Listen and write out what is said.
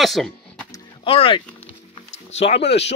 Awesome. All right. So I'm going to show